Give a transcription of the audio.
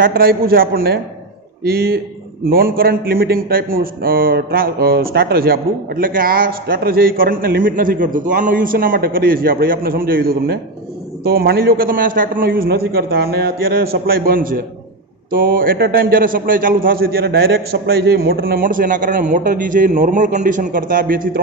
Starter આપ્યું છે આપણને એ non current limiting ટાઈપનું સ્ટાર્ટર છે આપણું, એટલે કે આ સ્ટાર્ટર છે એ કરંટને લિમિટ નથી કરતું. તો આનો યુઝ શેના માટે કરીએ છીએ આપણે, એ આપણે સમજાવી દઉં તમને. તો માની લો કે તમે આ સ્ટાર્ટરનો યુઝ નથી કરતા અને અત્યારે સપ્લાય બંધ છે, તો at a time જ્યારે સપ્લાય ચાલુ થશે ત્યારે ડાયરેક્ટ સપ્લાય જે મોટરને મળશે, એના કારણે મોટર જે છે એ નોર્મલ કન્ડિશન કરતાં 2થી 3.